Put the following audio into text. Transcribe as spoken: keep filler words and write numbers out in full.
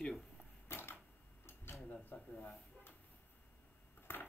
Two. Where is that sucker at?